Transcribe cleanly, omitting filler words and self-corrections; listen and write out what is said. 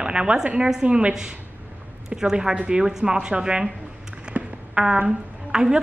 When I wasn't nursing, which it's really hard to do with small children, I really